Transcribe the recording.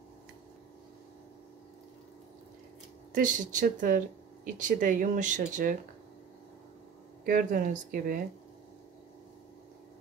Dışı çıtır, içi de yumuşacık. Gördüğünüz gibi.